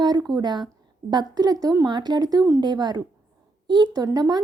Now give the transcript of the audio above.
వారు కూడా భక్తులతో మాట్లాడుతూ ఉండేవారు. ఈ తొండమాన్.